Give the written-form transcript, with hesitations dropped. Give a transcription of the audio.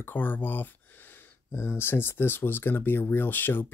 Carve off, since this was going to be a real show.